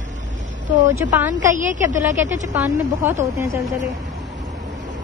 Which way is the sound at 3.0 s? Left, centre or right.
Centre.